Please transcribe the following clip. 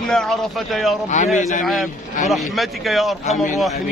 عرفة يا رب هذا العام برحمتك يا أرحم الراحمين.